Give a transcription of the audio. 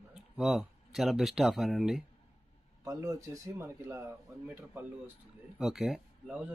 Wow, చాలా best offer అండి. పళ్ళు వచ్చేసి మనకి ఇలా 1 మీటర్ పళ్ళు వస్తుంది. ఓకే. బ్లౌజ్.